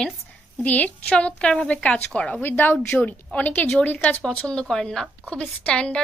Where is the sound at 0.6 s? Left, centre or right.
Left.